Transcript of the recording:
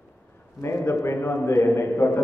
இந்த பெண் வந்து என்னை தொட்ட.